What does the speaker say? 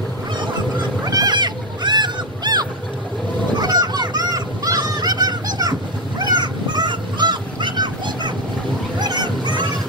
(no speech)